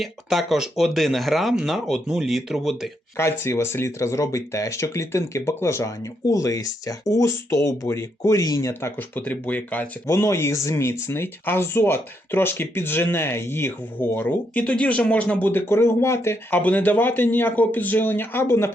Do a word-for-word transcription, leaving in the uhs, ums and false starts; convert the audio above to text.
Також один грам на одну літру води. Кальцієва селітра зробить те, що клітинки баклажанів у листях, у стовбурі, коріння також потребує кальцію, воно їх зміцнить, азот трошки піджене їх вгору, і тоді вже можна буде коригувати або не давати ніякого підживлення, або